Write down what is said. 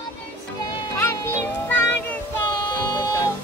Happy Father's Day!